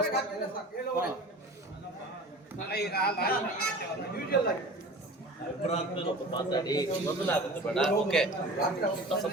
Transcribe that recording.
ಒಬ್ಬರಾದ್ಮೇಲೆ ಒಬ್ರು ಮಾತಾಡಿ, ಗೊಂದಲ ಆಗುತ್ತೆ, ಬೇಡ. ಓಕೆ.